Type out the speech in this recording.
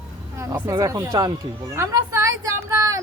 আপনারা এখন চান কি বলেন? আমরা চাই যে আমরা।